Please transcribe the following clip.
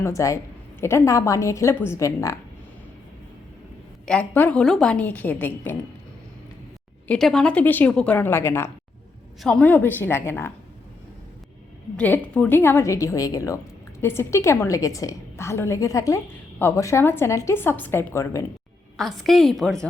যায়। এটা না বানিয়ে খেলে বুঝবেন না, একবার হলেও বানিয়ে খেয়ে দেখবেন। এটা বানাতে বেশি উপকরণ লাগে না, সময়ও বেশি লাগে না। ব্রেড পুডিং আমার রেডি হয়ে গেল। রেসিপিটি কেমন লেগেছে? ভালো লেগে থাকলে অবশ্যই আমার চ্যানেলটি সাবস্ক্রাইব করবেন। আজকে এই পর্যন্ত।